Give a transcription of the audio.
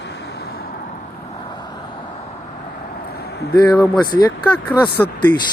Дивимося, яка красотища.